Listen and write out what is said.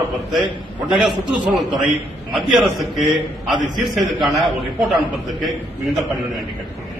பொறுத்து உடனடியாக சுற்றுச்சூழல் துறை மத்திய அரசுக்கு அதை சீர் செய்வதற்கான ஒரு ரிப்போர்ட் அனுப்புறதுக்கு மிகுந்த பணியுடன் வேண்டி கேட்டுக்கொள்கிறேன்.